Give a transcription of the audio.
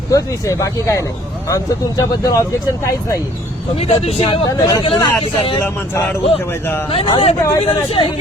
तोच विषय, बाकी काय नाही. आमचं तुमच्याबद्दल ऑब्जेक्शन काहीच नाही. तुम्ही त्या दिवशी आता कोणी वक्तव्य केलं ना साहेब. अधिकार दिला माणसाला अडवून ठेवायचा? नाही, नाही, नाही, पण तुम्ही त्या दिवशी हे.